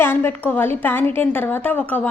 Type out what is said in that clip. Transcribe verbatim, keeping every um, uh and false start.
Pan పెట్టుకోవాలి. Pan heat అయిన తర్వాత ఒక.